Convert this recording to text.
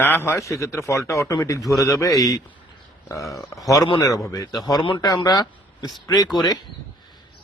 না হয় সেক্ষেত্রে ফলটা অটোমেটিক ঝরে যাবে এই হরমোনের অভাবে। তো হরমোনটা আমরা স্প্রে করে।